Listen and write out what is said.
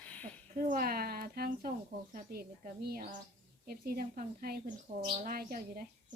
ก็คือว่าทางช่องของสตินี่ก็มีFC ทางฝั่งไทยเพิ่นขอไลน์เจ้าอยู่ได้.